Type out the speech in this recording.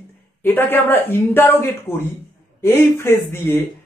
এটাকে আমরা ইন্টারোগেট করি এই ফ্রেজ দিয়ে।